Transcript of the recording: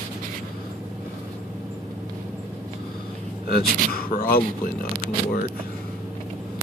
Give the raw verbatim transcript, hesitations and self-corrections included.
That's probably not gonna work.